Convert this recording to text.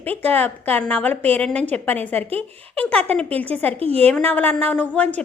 నవల పేరండి అని చెప్పనేసరికి ఇంకా అతన్ని పిలిచేసరికి ఏమి నవల అన్నావు నువ్వు అని చెప్పి.